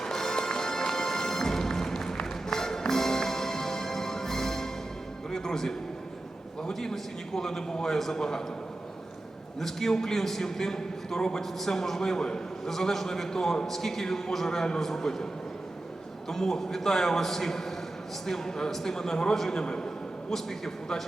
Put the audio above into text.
Дорогі друзі, благодійності ніколи не буває забагато. Низький уклін всім тим, хто робить все можливе, незалежно від того, скільки він може реально зробити. Тому вітаю вас всіх з тими нагородженнями, успіхів, удачі.